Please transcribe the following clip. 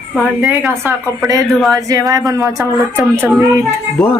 भांडे घासा, कपडे धुवा, जेवाय बनवा चांगलं चमचमीत. बर.